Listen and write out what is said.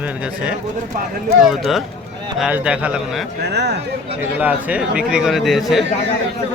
কাছে কবুতর আজ দেখালাম না, এগুলো আছে, বিক্রি করে দিয়েছে।